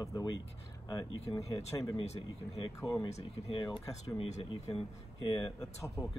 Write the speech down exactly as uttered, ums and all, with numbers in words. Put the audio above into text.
Of the week. Uh, you can hear chamber music, you can hear choral music, you can hear orchestral music, you can hear the top orchestra.